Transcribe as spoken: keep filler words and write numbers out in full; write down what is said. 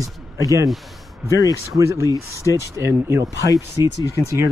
Again, very exquisitely stitched and, you know, piped seats that you can see here.